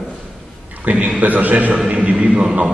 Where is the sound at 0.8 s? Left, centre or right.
Right.